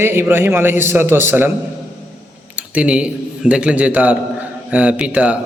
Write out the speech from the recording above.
ইব্রাহিম আলাইহিসসালাম তিনি দেখলেন যে তার পিতা।